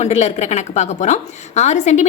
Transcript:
1ல இருக்கிற கணக்கு பார்க்க போகிறோம். 6 சென்டிமீட்டர்.